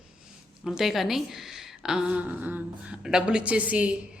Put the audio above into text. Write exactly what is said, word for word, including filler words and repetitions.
అంతేకాని డబ్బులు ఇచ్చేసి.